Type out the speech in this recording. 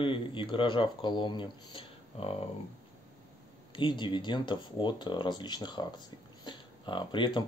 И гаража в Коломне, и дивидендов от различных акций. При этом